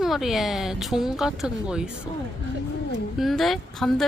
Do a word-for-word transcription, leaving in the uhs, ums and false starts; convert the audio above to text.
머리에 종 같은 거 있어. 근데 반대.